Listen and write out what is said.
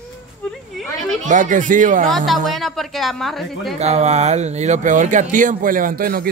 Va que sí, va. No, está bueno porque da más resistencia. Cabal. Y lo peor que a tiempo se levantó y no quiso.